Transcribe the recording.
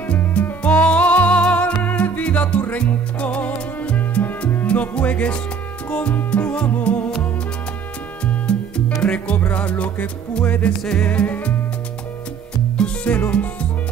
Olvida tu rencor, no juegues con tu amor. Recobra lo que puede ser, tus celos.